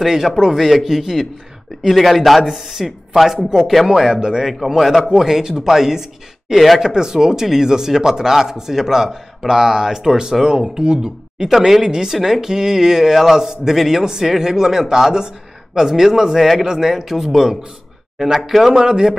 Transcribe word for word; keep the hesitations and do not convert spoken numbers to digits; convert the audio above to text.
Já provei aqui que ilegalidade se faz com qualquer moeda, né? Com a moeda corrente do país, que é a que a pessoa utiliza, seja para tráfico, seja para extorsão, tudo. E também ele disse, né, que elas deveriam ser regulamentadas com as mesmas regras, né, que os bancos. Na Câmara de